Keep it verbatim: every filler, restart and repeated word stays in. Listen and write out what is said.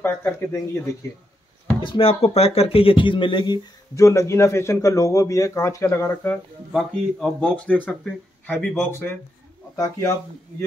Pack करके देंगे। ये देखिए, इसमें आपको पैक करके ये चीज़ मिलेगी, जो नगीना फैशन का लोगो भी है, कांच का लगा रखा है। बाकी आप बॉक्स देख सकते हैं, हैवी बॉक्स है, ताकि आप ये।